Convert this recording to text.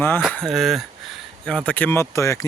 Ja mam takie motto, jak nie